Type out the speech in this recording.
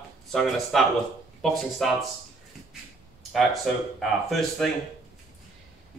So I'm going to start with boxing stance. Alright, so first thing,